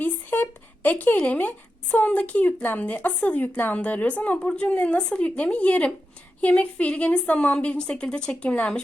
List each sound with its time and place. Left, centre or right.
0.0 s a woman's voice: left